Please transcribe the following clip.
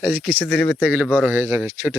এই যে কিছুদিনের ভিতরে এগুলো বড় হয়ে যাবে, ছোট।